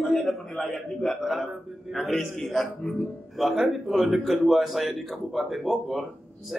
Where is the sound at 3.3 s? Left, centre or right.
Centre.